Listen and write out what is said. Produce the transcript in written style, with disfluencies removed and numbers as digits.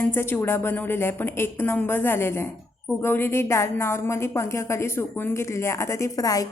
चिवडा बनवलेला आहे, पण एक नंबर झालेला आहे. फुगवलेली डाळ नॉर्मली पंख्याखाली सुकून घेतलेली आहे. आता ती फ्राय.